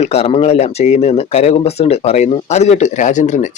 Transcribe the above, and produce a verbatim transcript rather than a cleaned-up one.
കർമ്മങ്ങളെല്ലാം ചെയ്യുന്നതെന്ന് കരയോഗം പ്രസിഡന്റ് പറയുന്നു. അത് കേട്ട് രാജേന്ദ്രന്.